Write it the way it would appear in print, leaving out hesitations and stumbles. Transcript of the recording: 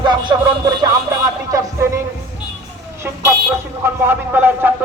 অংশগ্রহণ করেছে Amdanga teachers training শিক্ষক প্রশিক্ষণ মহাবিদ্যালয়ের ছাত্র।